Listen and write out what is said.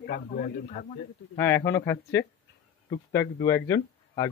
হ্যাঁ, এখনো খাচ্ছে টুকটাক দু একজন। আর।